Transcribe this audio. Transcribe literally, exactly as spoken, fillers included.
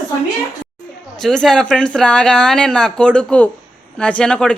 చూసారా ఫ్రెండ్స్, రాగానే నా కొడుకు, నా చిన్న కొడుకు.